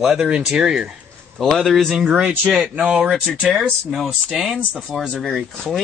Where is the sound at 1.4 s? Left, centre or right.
Centre.